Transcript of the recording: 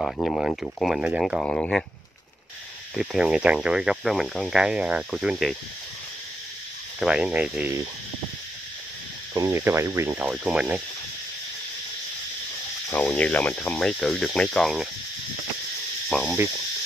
Nhưng mà con chuột của mình nó vẫn còn luôn ha. Tiếp theo ngay chân chỗ cái góc đó mình có một cái cô chú anh chị. Cái bẫy này thì cũng như cái bẫy huyền thoại của mình ấy, hầu như là mình thăm mấy cử được mấy con nha, mà không biết.